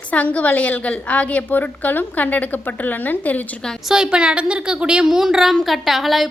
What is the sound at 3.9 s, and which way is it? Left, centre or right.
A woman's voice, centre.